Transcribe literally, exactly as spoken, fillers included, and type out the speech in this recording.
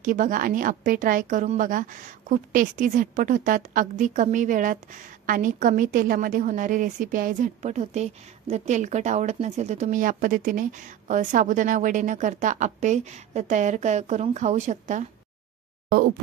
की बघा आणि अप्पे ट्राय करून बघा, खूप टेस्टी झटपट होतात, अगदी कमी वेळात आणि कमी तेलामध्ये होणारी रेसिपी आहे, झटपट होते. जर तेलकट आवडत नसेल तर तुम्ही या पद्धतीने साबुदाणा वडे न करता अप्पे तयार क-, करून खाऊ शकता. उप.